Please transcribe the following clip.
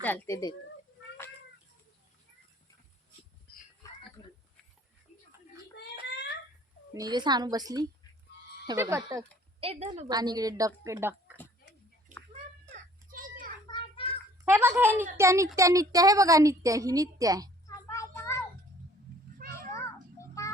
चालते, देतो. निगे सानू बसली. हे बघा. बतख ए धनु. आणि इकडे डक डक. हे बघ, हे नित्या, नित्या, नित्या. हे बघा नित्या, ही नित्या आहे.